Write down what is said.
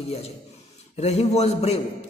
ગયા છે. Rahim was brave.